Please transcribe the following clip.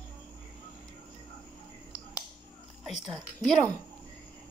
Ahí está. ¿Vieron?